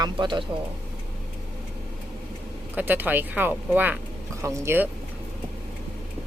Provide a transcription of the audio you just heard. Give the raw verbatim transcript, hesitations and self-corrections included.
ปั๊มปตท ก็จะถอยเข้าเพราะว่าของเยอะ